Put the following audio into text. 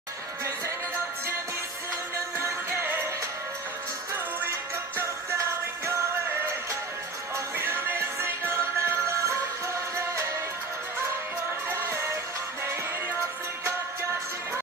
별 생각 없이 재밌으면 하는 게 Just do it. 걱정 따윈 go away. Oh, we're dancing all night long, all day, all day. 내일이 없을 것 같이.